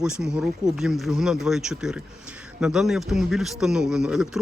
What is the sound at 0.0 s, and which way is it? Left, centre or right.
A man's voice, centre.